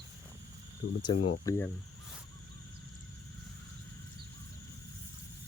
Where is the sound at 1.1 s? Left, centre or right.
Left.